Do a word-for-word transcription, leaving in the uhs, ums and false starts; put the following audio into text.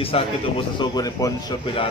Sakit ubos sa sugo ni Poncio Pilato.